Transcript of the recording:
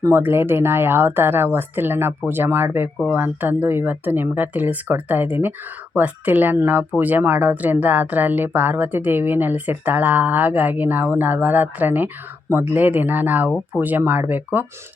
ಮೊದಲೇ ದಿನ ಯಾವ ಥರ ಹೊಸ್ತಿಲನ್ನು ಪೂಜೆ ಮಾಡಬೇಕು ಅಂತಂದು ಇವತ್ತು ನಿಮ್ಗೆ ತಿಳಿಸ್ಕೊಡ್ತಾ ಇದ್ದೀನಿ. ಹೊಸ್ತಿಲನ್ನು ಪೂಜೆ ಮಾಡೋದ್ರಿಂದ ಅದರಲ್ಲಿ ಪಾರ್ವತಿ ದೇವಿ ನೆಲೆಸಿರ್ತಾಳೆ. ಹಾಗಾಗಿ ನಾವು ನವರಾತ್ರನೇ ಮೊದಲೇ ದಿನ ನಾವು ಪೂಜೆ ಮಾಡಬೇಕು.